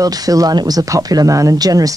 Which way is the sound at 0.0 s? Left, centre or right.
Right.